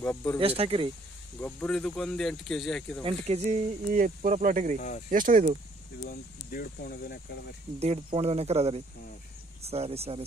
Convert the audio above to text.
ಗೊಬ್ಬರ ಎಷ್ಟು ಹಾಕಿರಿ? ಗೊಬ್ಬರ ಇದಕ್ಕೊಂದು 8 ಕೆಜಿ ಹಾಕಿದ. 8 ಕೆಜಿ ಈ ಪೂರ ಪ್ಲಾಟಿಗೆ ರೀ. ಎಷ್ಟು ಇದು? ಇದು ಒಂದು 1.5 ಪೌಣದ ಎಕರೆ ಅದ ರೀ. 1.5 ಪೌಣದ ಎಕರೆ ಅದ ರೀ. ಸರಿ ಸರಿ.